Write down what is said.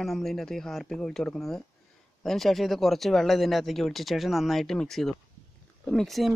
നമ്മളിതിന്റെ അകത്തേക്ക് ഹാർപ്പിക് ഒഴിച്ച് കൊടുക്കുന്നത്. അതിനുശേഷം ഇത് കുറച്ച് വെള്ളം ഇതിന്റെ അകത്തേക്ക് ഒഴിച്ച ശേഷം നന്നായിട്ട് മിക്സ് ചെയ്തു. അപ്പോൾ മിക്സ് ചെയ്യുമ്പോൾ.